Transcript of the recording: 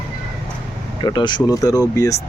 Tata 1613 BS।